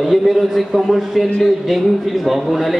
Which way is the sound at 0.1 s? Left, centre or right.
Centre.